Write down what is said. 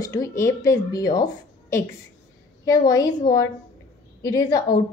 To a plus b of x. Here y is what? It is the output.